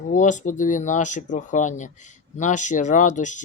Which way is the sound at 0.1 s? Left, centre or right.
Left.